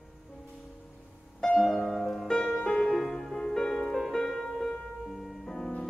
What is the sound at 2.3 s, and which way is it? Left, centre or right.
Music, centre.